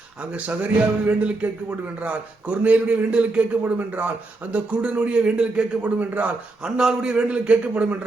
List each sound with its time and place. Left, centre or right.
0.3 s speech: right
4.5 s a man's voice: centre